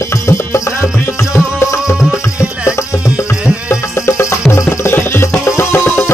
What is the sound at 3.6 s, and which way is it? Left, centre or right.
Music, left.